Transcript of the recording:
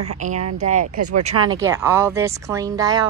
And because we're trying to get all this cleaned out.